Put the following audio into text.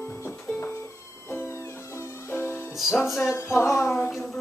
In Sunset Park in